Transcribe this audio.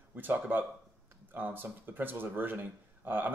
We talk about the principles of versioning. I'm